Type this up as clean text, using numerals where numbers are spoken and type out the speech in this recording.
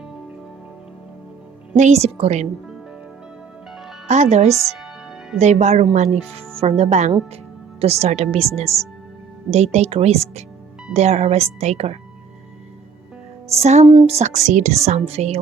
Naisip ko rin. Others, they borrow money from the bank to start a business. They take risk. They are a risk taker. Some succeed, some fail.